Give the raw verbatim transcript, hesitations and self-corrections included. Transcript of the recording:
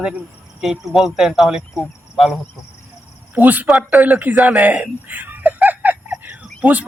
আমাদেরকে একটু বলতেন তাহলে একটু ভালো হতো। পুষ্পারটা হইলো কি জানেন? পুষ্পা।